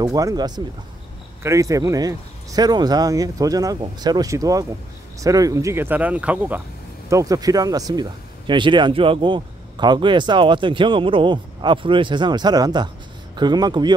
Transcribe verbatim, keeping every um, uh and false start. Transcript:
요구하는 것 같습니다. 그렇기 때문에 새로운 상황에 도전하고 새로 시도하고 새로 움직이겠다라는 각오가 더욱더 필요한 것 같습니다. 현실에 안주하고 과거에 쌓아왔던 경험으로 앞으로의 세상을 살아간다. 그것만큼 위험.